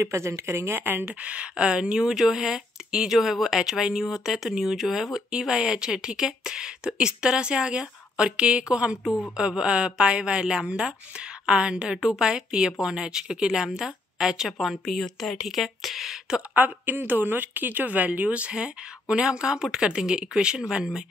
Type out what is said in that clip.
Represent करेंगे। And new जो है, ई जो है वो H Y new होता है, तो न्यू जो है वो E Y H है, ठीक है। तो इस तरह से आ गया। और के को हम 2 pi by lambda and 2 pi P upon h, क्योंकि lambda H upon P होता है, ठीक है। तो अब इन दोनों की जो वैल्यूज़ हैं उन्हें हम कहाँ पुट कर देंगे, इक्वेशन 1 में।